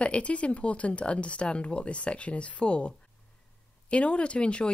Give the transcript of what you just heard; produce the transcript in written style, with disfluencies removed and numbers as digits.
It is important to understand what this section is for. In order to ensure